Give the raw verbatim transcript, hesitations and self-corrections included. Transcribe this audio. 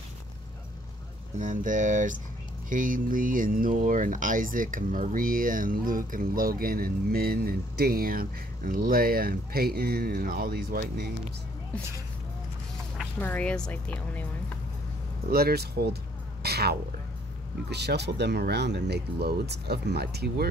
And then there's Haley and Noor and Isaac and Maria and Luke and Logan and Min and Dan and Leah and Peyton and all these white names. Maria's like the only one. Letters hold power. You could shuffle them around and make loads of mighty words.